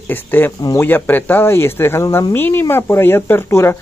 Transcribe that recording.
esté muy apretada y esté dejando una mínima por ahí apertura.